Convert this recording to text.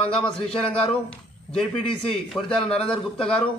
మంగామ శ్రీశైలం గారు, జెడ్పీటీసీ కొరిటాల నరేందర్ గుప్తా గారు.